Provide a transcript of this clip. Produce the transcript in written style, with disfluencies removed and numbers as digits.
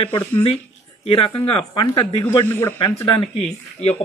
పడుతుంది. ఈ రకంగా పంట దిగుబడిని కూడా పెంచడానికి ఈ యొక్క